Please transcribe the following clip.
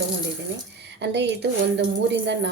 ತೊಗೊಂಡಿದ್ದೀನಿ. ಅಂದರೆ ಇದು ಒಂದು 3ರಿಂದ